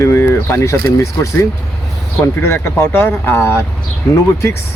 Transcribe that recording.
পানির সাথে মিক্স করছি। কনফিডর একটা পাউডার আর নোভোফিক্স।